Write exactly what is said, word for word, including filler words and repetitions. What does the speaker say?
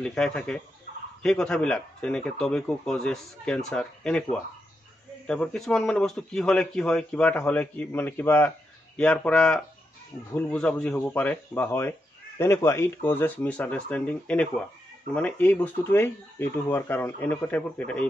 লিখাই থাকে সেই কথাবিলাক, যেনেকৈ "Tobacco causes cancer", এনেকুৱা টাইপৰ কিছুমান মানে বস্তু, কি হ'লে কি হয়, কিবা এটা হ'লে কি, মানে কিবা ইয়াৰ পৰা ভুল বুজাবুজি হ'ব পাৰে বা হয় তেনেকুৱা, "It causes misunderstanding", এনেকুৱা, মানে এই বস্তুটোৱেই এইটো হোৱাৰ কাৰণ, এনেকুৱা টাইপৰ কেইটা এই।